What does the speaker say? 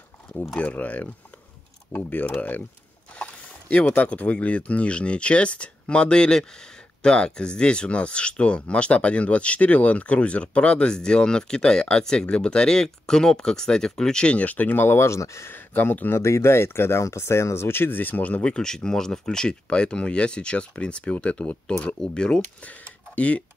Убираем. Убираем. И вот так вот выглядит нижняя часть модели. Так, здесь у нас что? Масштаб 1.24, Land Cruiser Prado, сделано в Китае. Отсек для батареек. Кнопка, кстати, включения, что немаловажно. Кому-то надоедает, когда он постоянно звучит. Здесь можно выключить, можно включить. Поэтому я сейчас, в принципе, вот эту вот тоже уберу. И